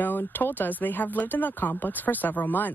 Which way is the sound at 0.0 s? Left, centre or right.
Left.